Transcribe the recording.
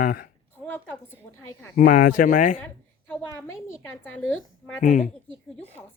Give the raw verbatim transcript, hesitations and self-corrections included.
ของเราเก่ากว่าสุโขทัยค่ะ มาใช่ไหม ดังนั้นทวาไม่มีการจารึกมาจารึกอีกทีคือยุคของ